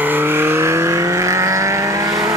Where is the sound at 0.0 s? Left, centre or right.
Right.